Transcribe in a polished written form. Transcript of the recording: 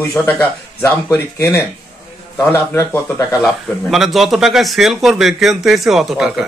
200 টাকা জাম করে কেনেন, তাহলে আপনারা কত টাকা লাভ করবেন? মানে যত টাকা সেল করবে কিনতে এসে অত টাকা।